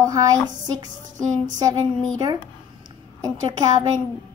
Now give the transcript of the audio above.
High 16.7 meter. Intercabin.